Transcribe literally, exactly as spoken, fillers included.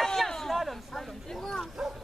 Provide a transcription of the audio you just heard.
Slalom, slalom.